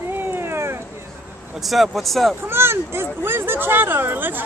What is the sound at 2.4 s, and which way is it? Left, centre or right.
Speech, right.